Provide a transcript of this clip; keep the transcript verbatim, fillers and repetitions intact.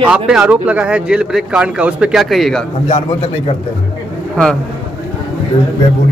आप पे आरोप लगा है जेल ब्रेक कांड का, उस पर क्या कहिएगा? हम जानबो तक नहीं करते हैं। हाँ।